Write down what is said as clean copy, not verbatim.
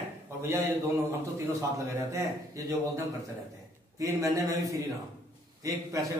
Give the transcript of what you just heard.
और भैया ये दोनों, हम तो तीनों साथ लगे रहते हैं, ये जो बोलते हैं हम करते रहते हैं। 3 महीने में भी फ्री रहा, एक पैसे।